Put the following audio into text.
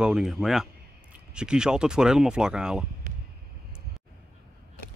Woningen. Maar ja, ze kiezen altijd voor helemaal vlak halen.